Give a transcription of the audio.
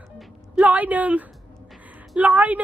100 100.